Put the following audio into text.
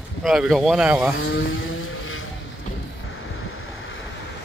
Right, we've got 1 hour.